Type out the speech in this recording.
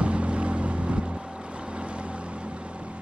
(no speech)